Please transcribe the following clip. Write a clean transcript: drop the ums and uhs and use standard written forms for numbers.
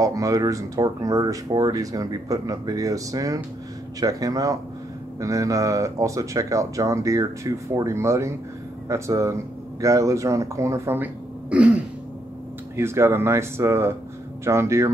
Motors and torque converters for it. He's going to be putting up videos soon. Check him out. And then also check out John Deere 240 Mudding. That's a guy that lives around the corner from me. He's got a nice John Deere.